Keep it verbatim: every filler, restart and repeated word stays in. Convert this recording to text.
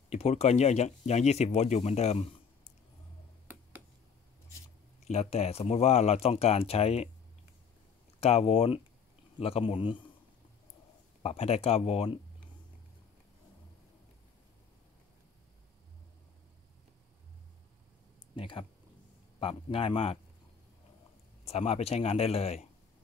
Input ก็ยังยัง ยี่สิบ โวลต์อยู่เหมือนเดิม แล้วแต่สมมุติว่าเราต้องการใช้ เก้า โวลต์ แล้วก็หมุน ปรับให้ได้ เก้า โวลต์ นี่ครับ ปรับง่ายมาก สามารถไปใช้งานได้เลย